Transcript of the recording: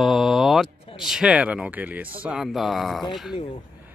और 6 रनों के लिए शानदार।